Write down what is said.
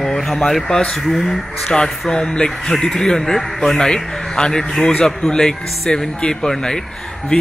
और हमारे पास room start from like 3300 per night and it goes up to like 7K per night. We